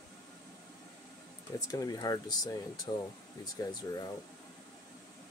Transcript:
It's going to be hard to say until these guys are out.